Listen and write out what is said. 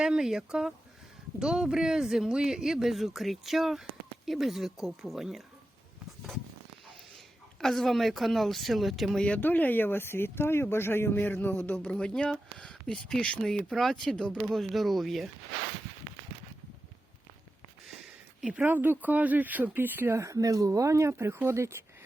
Яка добре зимує і без укриття, і без викопування. А з вами канал "Село Ти Моя Доля". Я вас вітаю, бажаю мирного доброго дня, успішної праці, доброго здоров'я. І правду кажуть, що після милування приходить